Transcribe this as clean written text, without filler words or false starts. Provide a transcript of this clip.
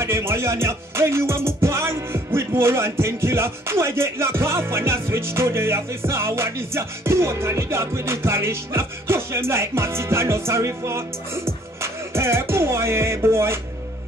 Dem iron ya. Anywhere mi par with more than 10 killer. Boy get lock off and a switch to the officer. What is ya? Totally dark with the Kalashnikov. Crush dem like matches and no sorry for. Hey boy, hey boy.